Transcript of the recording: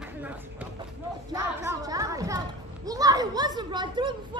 Ciao, ciao, ciao. Wallahi, it wasn't, bro. I threw it before.